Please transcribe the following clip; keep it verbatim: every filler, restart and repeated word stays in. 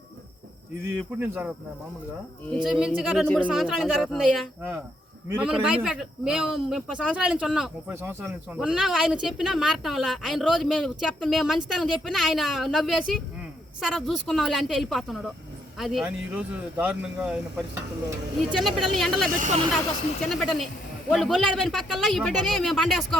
ఇది ఎప్పటి నుంచి జరుగుతుంది మామూలుగా? ఇంచుమించుగా రెండు మూడు సంవత్సరాల నుంచి జరుగుతుందయ్యా. ఆ, మీరు ఇక్కడ మమ్మల్ని భయపెట్ట మేము ముప్పై సంవత్సరాల నుంచి ఉన్నాం. ముప్పై సంవత్సరాల నుంచి ఉన్నారు. ఉన్నా ఆయన చెప్పినా మారటం వల్ల ఆయన రోజు మేము చెప్తాం, మేము మంచితనం చెప్పినా ఆయన నవ్వేసి ఉమ్. సరే చూసుకుందాంలే అంటే వెళ్ళిపోతున్నాడు. అది కానీ ఈ రోజు దారుణంగా అయిన పరిస్థితుల్లో ఈ చిన్న బిడ్డల్ని ఎండలో పెట్టుకొని ఉండాల్సి వస్తుంది. చిన్న బిడ్డని వాళ్ళు బొల్లాడిపోయిన పక్కల్లో ఈ బిడ్డని మేము బండేసుకో.